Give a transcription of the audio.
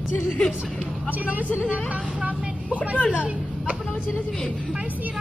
Challenge. Apa nama challenge ni? Ramen. Bodoh lah. Apa nama challenge ni? Spicy.